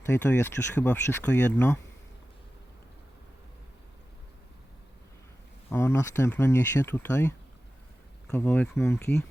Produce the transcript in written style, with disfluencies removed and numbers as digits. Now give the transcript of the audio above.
Tej to jest już chyba wszystko jedno. O, następna niesie tutaj kawałek mąki.